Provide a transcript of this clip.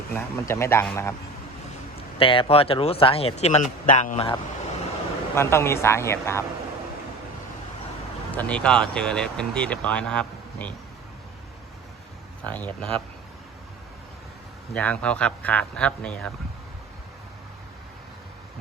นะมันจะไม่ดังนะครับ แต่พอจะรู้สาเหตุที่มันดังนะครับ มันต้องมีสาเหตุนะครับ ตอนนี้ก็เจอเลยเป็นที่เรียบร้อยนะครับ นี่ สาเหตุนะครับ ยางเพลาขับขาดนะครับนี่ครับ